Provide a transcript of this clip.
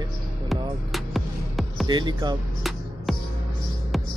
Vlog daily का।